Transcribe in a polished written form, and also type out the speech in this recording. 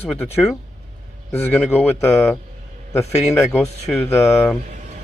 With the two. This is going to go with the fitting that goes to the